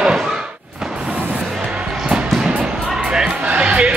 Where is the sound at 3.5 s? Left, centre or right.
Right.